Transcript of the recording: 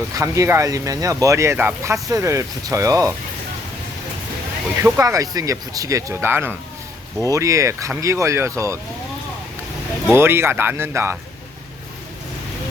감기가 걸리면요, 머리에다 파스를 붙여요. 뭐 효과가 있은 게 붙이겠죠. 나는 머리에 감기 걸려서 머리가 낫는다.